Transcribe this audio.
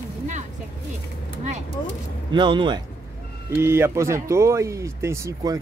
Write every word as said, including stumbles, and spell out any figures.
Não, esse aqui, não é? Não, não é. E aposentou e tem cinco anos.